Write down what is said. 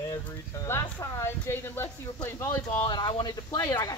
Every time. Last time, Jade and Lexi were playing volleyball, and I wanted to play, and I got